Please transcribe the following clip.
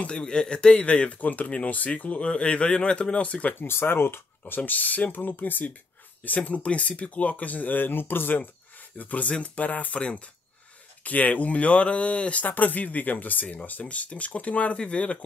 Até a ideia de quando termina um ciclo, a ideia não é terminar um ciclo, é começar outro. Nós estamos sempre no princípio. E sempre no princípio colocas no presente. De presente para a frente. Que é o melhor está para vir, digamos assim. Nós temos que continuar a viver, a